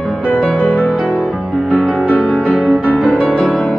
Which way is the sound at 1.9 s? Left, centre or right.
Left.